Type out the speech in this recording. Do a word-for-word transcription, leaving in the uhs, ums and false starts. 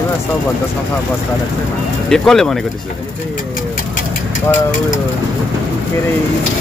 सबभन्दा सफा बस चालक चाहिँ। ए कसले भनेको त्यसो? चाहिँ उयो के अरे।